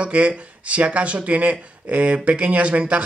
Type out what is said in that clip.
Que si acaso tiene pequeñas ventajas.